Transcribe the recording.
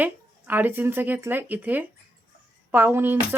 2.5 inch घेतलंय, इथे 0.75 inch.